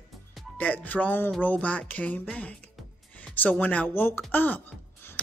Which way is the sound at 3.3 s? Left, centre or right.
Left.